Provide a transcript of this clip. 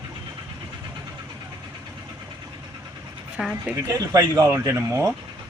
Fabric. Retail price కావాలంటేనేమో.